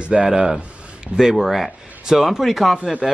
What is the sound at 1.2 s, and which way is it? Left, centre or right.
Speech, centre.